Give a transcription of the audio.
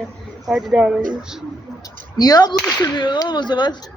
Hadi devam ediyoruz. Niye ablamı söylüyorsun oğlum o zaman?